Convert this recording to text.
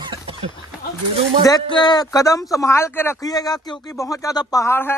देख के कदम संभाल के रखिएगा क्योंकि बहुत ज्यादा पहाड़ है।